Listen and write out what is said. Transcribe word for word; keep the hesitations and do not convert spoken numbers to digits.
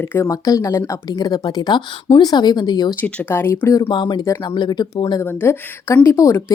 இருக்கு. மக்கள் நலன் அப்படிங்கிறத பத்தி தான் முழுசாவே வந்து யோசிச்சுட்டு இருக்காரு. இப்படி ஒரு மாமனிதர் நம்மள விட்டு போனது வந்து கண்டிப்பா ஒரு.